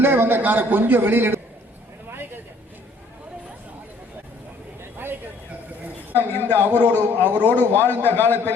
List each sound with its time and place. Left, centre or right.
0.0 s a man's voice: right
2.0 s vehicle: right
6.1 s a man's voice: left